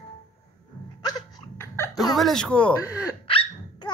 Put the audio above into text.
بگو ولش کن.